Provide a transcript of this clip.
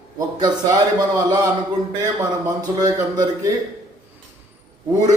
ఒక్కసారి మనం అలా అనుకుంటే మన మనసులోకి అందరికీ ఊరు.